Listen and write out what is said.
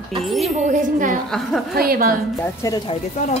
아침님 보고 계신가요? 저희의 마음. 야채를 잘게 썰어서.